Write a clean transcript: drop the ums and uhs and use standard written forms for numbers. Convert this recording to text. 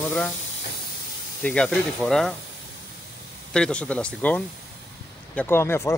Και για τρίτη φορά, τρίτο σετ ελαστικών, και ακόμα μία φορά.